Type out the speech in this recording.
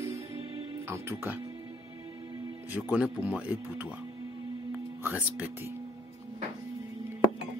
En tout cas, je connais pour moi et pour toi. Respecter.